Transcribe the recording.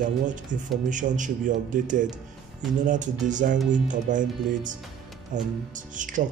And what information should be updated in order to design wind turbine blades and structure.